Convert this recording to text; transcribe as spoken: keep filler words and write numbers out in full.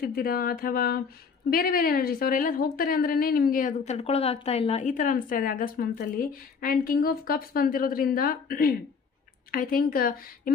ಇದ್ದೀರಾ ಅಥವಾ ಬೇರೆ ಬೇರೆ ಎನರ್ಜೀಸ್, ಅವರೆಲ್ಲ ಹೋಗ್ತಾರೆ ಅಂದ್ರೇ ನಿಮಗೆ ಅದು ತಡ್ಕೊಳಕ್ಕಾಗ್ತಾ ಇಲ್ಲ, ಈ ಥರ ಅನಿಸ್ತಾ ಇದೆ August ಮಂತಲ್ಲಿ. And king of cups ಬಂದಿರೋದ್ರಿಂದ I think ನಿಮ್ಮ.